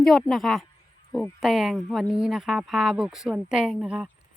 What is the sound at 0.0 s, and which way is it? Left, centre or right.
Speech, centre.